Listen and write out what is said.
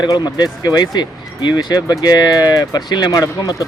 ಮಧ್ಯಸ್ಥಿಕೆ ವಹಿಸಿ ಈ ವಿಷಯದ ಬಗ್ಗೆ ಪರಿಶೀಲನೆ ಮಾಡಬೇಕು ಮತ್ತು.